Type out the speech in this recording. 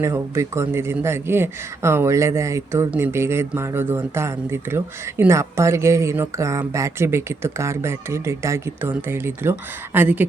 ಹೋಗಬೇಕು ಅಂದಿದ್ದರಿಂದಾಗಿ ಒಳ್ಳೆಯದೇ ಆಯಿತು, ನೀನು ಬೇಗ ಇದು ಮಾಡೋದು ಅಂತ ಅಂದಿದ್ದರು. ಇನ್ನು ಅಪ್ಪಾರಿಗೆ ಏನೋ ಬ್ಯಾಟ್ರಿ ಬೇಕಿತ್ತು, car battery dead ಆಗಿತ್ತು ಅಂತ ಹೇಳಿದರು. ಅದಕ್ಕೆ.